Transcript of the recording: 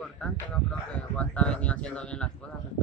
Importante, no creo que Guasta ha venido haciendo bien las cosas.